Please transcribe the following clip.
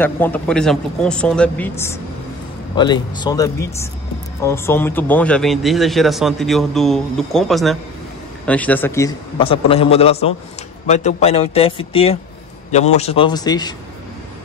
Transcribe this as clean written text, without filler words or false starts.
Já conta, por exemplo, com o som da Beats. Olha aí, som da Beats. É um som muito bom, já vem desde a geração anterior do Compass, né? Antes dessa aqui passar por uma remodelação. Vai ter o painel TFT, já vou mostrar para vocês.